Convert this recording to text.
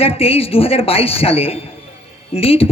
2023-2022 সালে নিট।